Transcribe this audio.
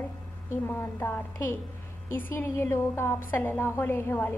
ईमानदार थे, इसीलिए लोग आप सल्लल्लाहु अलैहि।